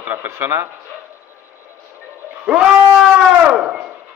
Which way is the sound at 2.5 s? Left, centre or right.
Centre.